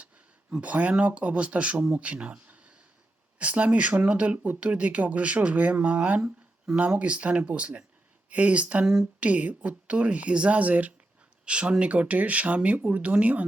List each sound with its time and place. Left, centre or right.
0.5 s speech: right
9.2 s speech: right